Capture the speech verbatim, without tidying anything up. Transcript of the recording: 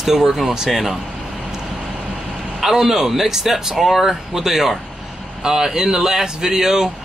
Still working on Santa. I don't know. Next steps are what they are. Uh, in the last video,